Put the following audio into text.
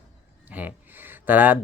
হ্যাঁ, তারা।